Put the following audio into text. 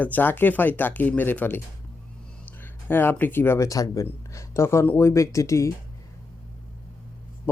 যাকে পাই তাকেই মেরে ফেলে, হ্যাঁ, আপনি কিভাবে থাকবেন? তখন ওই ব্যক্তিটি।